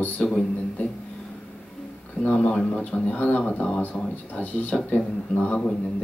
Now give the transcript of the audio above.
못 쓰고 있는데 그나마 얼마 전에 하나가 나와서 이제 다시 시작되는구나 하고 있는데.